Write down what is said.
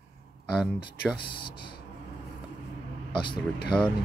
And just as the returning